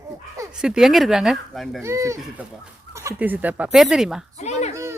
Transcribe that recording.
சித்தி எங்க இருக்கிறாங்க? லண்டன். சித்தி சித்தப்பா. சித்தி சித்தப்பா பேர் தெரியுமா?